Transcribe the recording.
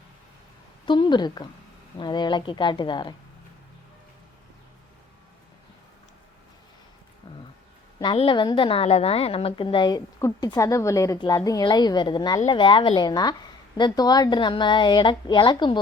தும்பு இருக்கும். அதை இலக்கி காட்டி தரேன். நல்ல வெந்தனால தான் நமக்கு இந்த குட்டி சதை போல இருக்குல்ல, அது இலவி வருது. நல்ல வேவலைன்னா இந்த தோடு நம்ம இழக்கும்.